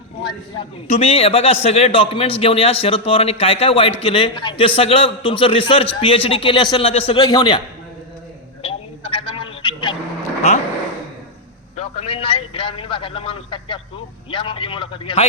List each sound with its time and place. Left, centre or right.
0.9 s a man's voice: left
8.6 s a sound: left
11.8 s a man's voice: left